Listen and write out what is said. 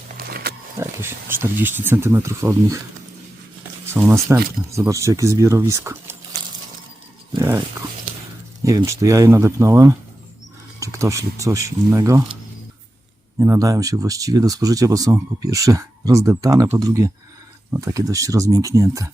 Jakieś 40 cm od nich są następne. Zobaczcie, jakie zbiorowisko. Jejku. Nie wiem, czy to ja je nadepnąłem, czy ktoś lub coś innego. Nie nadają się właściwie do spożycia, bo są po pierwsze rozdeptane, po drugie no takie dość rozmięknięte.